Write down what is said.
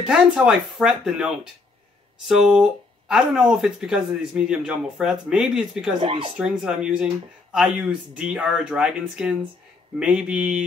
Depends how I fret the note. So I don't know if it's because of these medium jumbo frets. Maybe it's because of these strings that I'm using. I use DR Dragonskins. Maybe